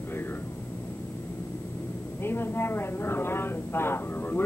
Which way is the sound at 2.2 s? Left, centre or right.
Left.